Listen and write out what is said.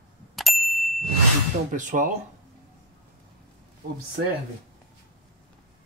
Então, pessoal, observem.